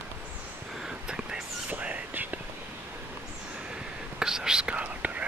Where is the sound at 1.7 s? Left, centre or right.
Right.